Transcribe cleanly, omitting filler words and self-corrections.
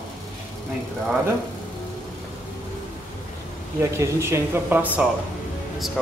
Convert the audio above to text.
Na entrada. E aqui a gente entra para a sala.